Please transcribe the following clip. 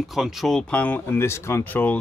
Control panel, and this controls